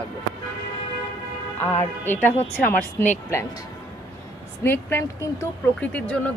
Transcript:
আর এটা হচ্ছে আমার snake plant. Snake plant কিন্তু প্রকৃতির জন্য।